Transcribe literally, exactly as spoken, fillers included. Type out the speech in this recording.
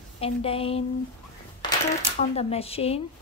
And then put on the machine.